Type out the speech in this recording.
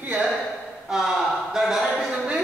Here the directrix will be.